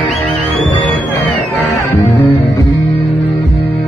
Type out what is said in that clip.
(no speech)